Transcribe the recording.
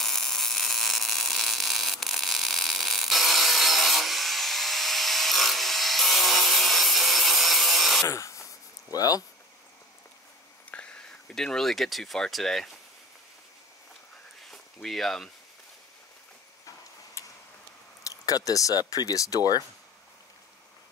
Well, we didn't really get too far today. We cut this previous door.